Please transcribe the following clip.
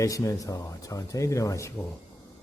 내쉬면서 천천히 들여 마시고.